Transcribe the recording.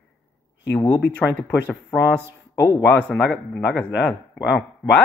He will be trying to push the Frost. Oh, wow, it's the Naga. The Naga's dead. Wow. Wow.